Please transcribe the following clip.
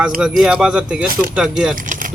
আজকে গিয়া বাজার থেকে টুকটাক গিয়া।